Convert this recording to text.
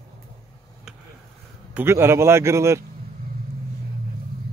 Bugün arabalar kırılır.